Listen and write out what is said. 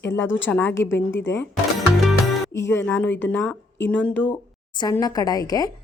ಎಲ್ಲದೂ ಚೆನ್ನಾಗಿ ಬೆಂದಿದೆ. ಈಗ ನಾನು ಇದನ್ನು ಇನ್ನೊಂದು ಸಣ್ಣ ಕಡಾಯಿಗೆ.